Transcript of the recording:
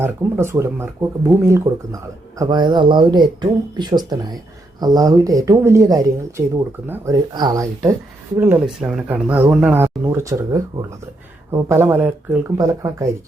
ർക്കും റസൂലന്മാർക്കും ഒക്കെ ഭൂമിയിൽ കൊടുക്കുന്ന ആൾ. അതായത് അള്ളാഹുവിന്റെ ഏറ്റവും വിശ്വസ്തനായ, അള്ളാഹുവിന്റെ ഏറ്റവും വലിയ കാര്യങ്ങൾ ചെയ്തു കൊടുക്കുന്ന ഒരു ആളായിട്ട് ജിബ്രീൽ അലൈഹി ഇസ്ലാമിനെ കാണുന്നത്. അതുകൊണ്ടാണ് 600 ചിറക് ഉള്ളത്. അപ്പോൾ പല മലക്കുകൾക്കും പല കണക്കായിരിക്കും.